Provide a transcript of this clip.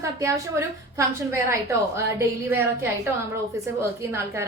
അത്യാവശ്യം ഒരു function wear ആയിട്ടോ ഡെയിലി വെയർ ഒക്കെ ആയിട്ടോ നമ്മുടെ ഓഫീസിൽ വർക്ക് ചെയ്യുന്ന ആൾക്കാർ.